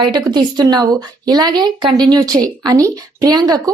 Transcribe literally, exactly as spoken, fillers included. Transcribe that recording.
బయటకు తీస్తున్నావు, ఇలాగే కంటిన్యూ చేయి అని ప్రియాంకకు.